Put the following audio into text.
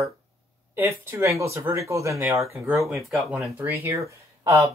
If two angles are vertical, then they are congruent. We've got 1 and 3 here.